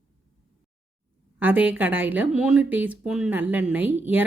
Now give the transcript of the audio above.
அதே கடாயில் 3 டீஸ்பூன் நல்லெண்ணெய்,